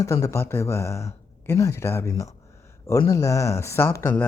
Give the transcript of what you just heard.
தந்து பார்த்த இவ, என்ன ஆச்சுடா அப்படின்னா, ஒன்றும் இல்லை, சாப்பிட்டேன்ல.